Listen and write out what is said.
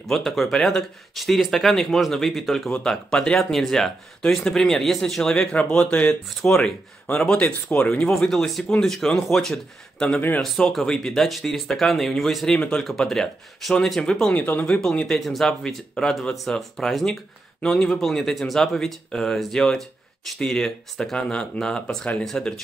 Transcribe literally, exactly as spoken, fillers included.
Вот такой порядок. Четыре стакана их можно выпить только вот так. Подряд нельзя. То есть, например, если человек работает в скорой, он работает в скорой, у него выдалась секундочка, и он хочет, там, например, сока выпить, да, четыре стакана, и у него есть время только подряд. Что он этим выполнит? Он выполнит этим заповедь радоваться в праздник, но он не выполнит этим заповедь э, сделать четыре стакана на пасхальный седер.